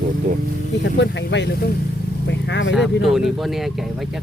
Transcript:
ตัว นี่ค่ะเพื่อนหายไว้เราต้องไปหาไว้เลยพี่น้อง สามตัวนี้บ่แน่ใจว่าจัก